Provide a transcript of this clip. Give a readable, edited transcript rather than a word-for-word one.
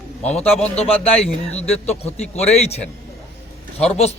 মমতা বন্দ্যোপাধ্যায় হিন্দুদের তো ক্ষতি করেইছেন, সর্বস্তরে।